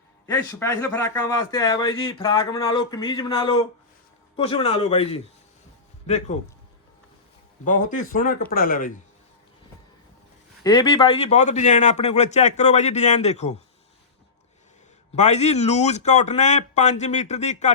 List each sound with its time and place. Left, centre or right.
0.3 s speech: centre
7.6 s a man's voice: centre
10.6 s speech: centre
15.1 s speech: centre